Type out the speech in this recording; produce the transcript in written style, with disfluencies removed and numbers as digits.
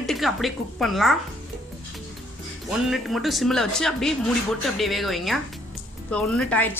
மினிட்டுக்கு அப்படியே குக் பண்ணலாம். 1 மினிட் மட்டும் சிம்மில் வச்சு அப்படியே மூடி போட்டு அப்படியே வேக வைங்க. இப்போ 1 மினிட் ஆயிடுச்சு.